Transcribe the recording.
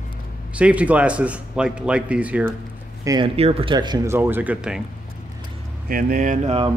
Safety glasses like these here, and ear protection is always a good thing. And then